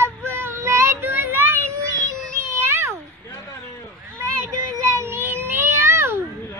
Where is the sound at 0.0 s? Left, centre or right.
Right.